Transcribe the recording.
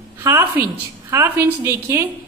Half inch देखिए।